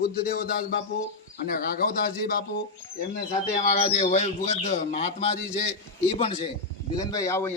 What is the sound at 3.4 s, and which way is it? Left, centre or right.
A man's voice, left.